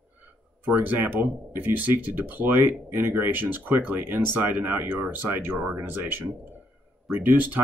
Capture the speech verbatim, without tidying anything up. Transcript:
For example, if you seek to deploy integrations quickly inside and outside your organization, reduce time